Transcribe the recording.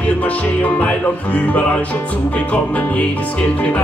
Maché und Nylon, überall schon zugekommen, jedes Geld wird.